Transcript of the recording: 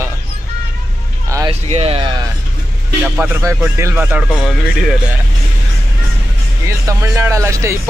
ಅಷ್ಟಿಗೆ 70 ರೂಪಾಯಿ ಕೊಟ್ಟು ಡೀಲ್ ಮಾತಾಡ್ಕೊಂಡ್ ಬಂದ್ಬಿಟ್ಟಿದ್ದಾರೆ. ಇಲ್ಲಿ ತಮಿಳ್ನಾಡಲ್ಲಿ ಅಷ್ಟೇ.